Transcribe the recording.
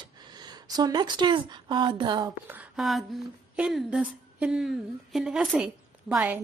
So next is in essay by